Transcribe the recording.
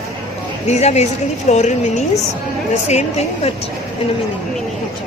These are basically floral minis. The same thing but in a mini. Mini.